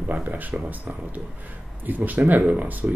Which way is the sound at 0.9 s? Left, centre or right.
Right.